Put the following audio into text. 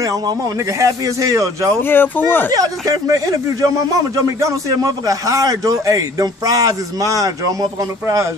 Man, my mama, nigga happy as hell, Joe. Yeah, for what? Yeah, I just came from that interview, Joe. My mama, Joe McDonald said motherfucker hired, Joe. Hey, them fries is mine, Joe. Motherfucker on the fries.